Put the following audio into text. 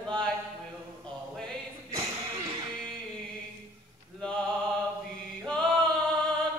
Life will always be. La Vie.